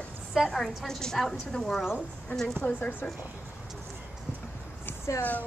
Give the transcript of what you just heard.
Set our intentions out into the world and then close our circle. So.